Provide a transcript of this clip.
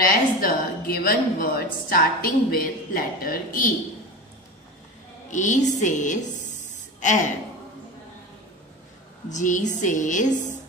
Trace the given word starting with letter E. E says egg. G says.